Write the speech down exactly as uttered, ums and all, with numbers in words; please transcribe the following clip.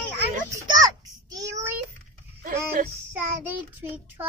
I want stuck, Steely and Shady tree.